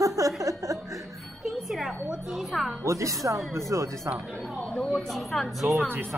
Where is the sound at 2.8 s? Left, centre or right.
Right.